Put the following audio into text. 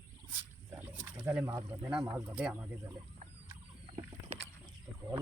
জালে জালে মাছ বাঁধে না, মাছ বাঁধে আমাকে জালে। তো।